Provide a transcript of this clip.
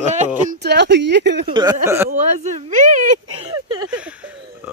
I can tell you that it wasn't me.